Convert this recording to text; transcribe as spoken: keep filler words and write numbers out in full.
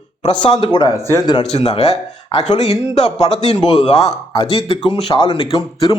பிரசாந்த் கூட சேர்ந்து நடிச்சிருந்தாங்க. ஆக்சுவலி இந்த படத்தின் போது தான் அஜித்துக்கும் ஷாலினிக்கும் திருமணம்.